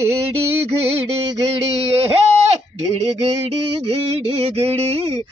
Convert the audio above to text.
घिडी घिडी घिडी हे घिडी घिडी घिडी घिडी.